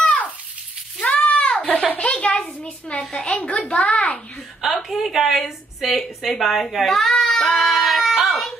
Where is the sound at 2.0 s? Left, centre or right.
Left.